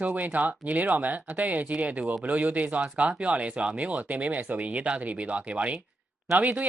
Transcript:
ချိုးကွင်းထားညီလေးတော်မန်အသက်အရွယ်ကြီးတဲ့သူကိုဘလို့ရိုသေစွာစကားပြောရလဲဆိုတာမင်းကိုသင်ပေးမယ်ဆိုပြီးရေးသားသတိပေးသွားခဲ့ပါတယ်။နောက်ပြီးသူ့